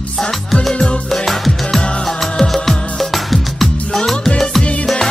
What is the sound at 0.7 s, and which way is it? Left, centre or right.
Music, left.